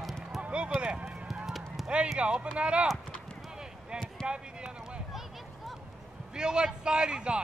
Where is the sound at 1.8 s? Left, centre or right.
Right.